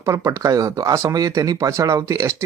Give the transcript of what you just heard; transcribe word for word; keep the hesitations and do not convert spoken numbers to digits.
પર પટકાયો હતો. આ સમયે તેની પાછળ આવતી એસટી.